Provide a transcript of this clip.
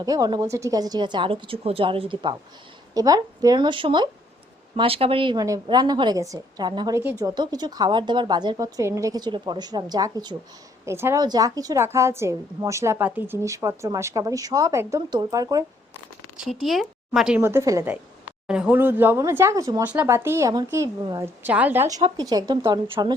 কর্ণ বলছে ঠিক আছে ঠিক আছে, আরও কিছু খোঁজো, আরও যদি পাও। এবার বেরোনোর সময় মাসকাবারির মানে রান্নাঘরে গেছে, রান্নাঘরে গিয়ে যত কিছু খাবার দাবার বাজারপত্র এনে রেখেছিল পরশুরাম, যা কিছু, এছাড়াও যা কিছু রাখা আছে মশলাপাতি জিনিসপত্র মাসকাবারি সব একদম তোলপাড় করে ছিটিয়ে মাটির মধ্যে ফেলে দেয়। মানে হলুদ লবণ যা কিছু মশলাপাতি, এমনকি চাল ডাল সব কিছু একদম ছন্ন।